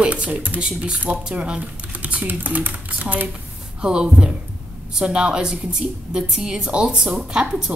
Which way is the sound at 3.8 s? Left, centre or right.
Centre.